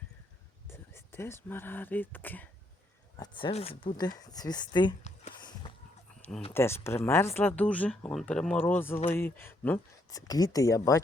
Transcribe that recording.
Це ось теж маргаритки. А це ось буде цвісти. Теж примерзла дуже, вон приморозило її. Ну, квіти я бачу.